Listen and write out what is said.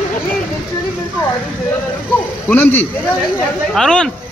ये लिटरली मेरे को ऑर्डर दे रहा, रुको। पूनम जी। अरुण।